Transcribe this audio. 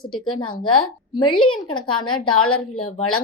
நாங்க மில்லியன் கணக்கான டாலர்களை.